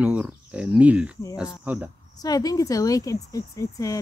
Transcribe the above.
Or milled as powder. So I think it's a way, it's a